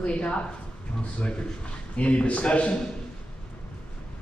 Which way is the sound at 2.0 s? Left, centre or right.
Left.